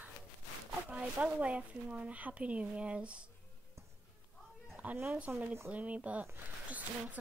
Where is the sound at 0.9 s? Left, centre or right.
Centre.